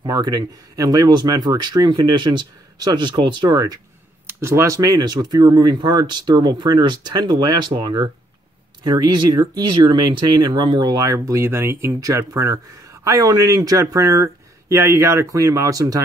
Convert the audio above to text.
Marketing, and labels meant for extreme conditions such as cold storage. There's less maintenance with fewer moving parts. Thermal printers tend to last longer and are easier to maintain and run more reliably than an inkjet printer. I own an inkjet printer. Yeah, you got to clean them out sometimes.